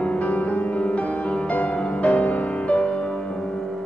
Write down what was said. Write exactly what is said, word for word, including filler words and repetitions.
(no speech)